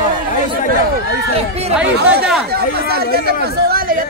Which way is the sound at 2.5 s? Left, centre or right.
Right.